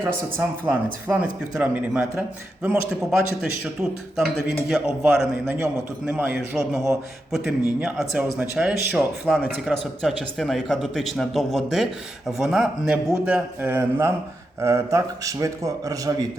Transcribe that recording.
Якраз от сам фланець. Фланець 1,5 мм. Ви можете побачити, що тут, там, де він є обварений, на ньому тут немає жодного потемніння, а це означає, що фланець, якраз от ця частина, яка дотична до води, вона не буде нам так швидко ржавіти.